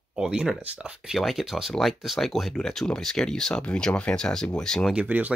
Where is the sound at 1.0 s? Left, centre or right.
Centre.